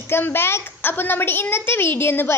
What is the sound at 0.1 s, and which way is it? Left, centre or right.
A child's voice, left.